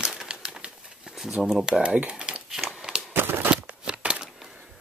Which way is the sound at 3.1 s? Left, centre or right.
Right.